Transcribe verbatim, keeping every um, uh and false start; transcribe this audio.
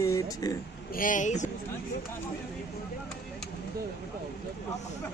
হ্যাঁ।